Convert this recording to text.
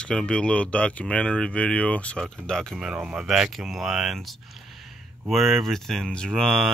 It's gonna be a little documentary video so I can document all my vacuum lines, where everything's run.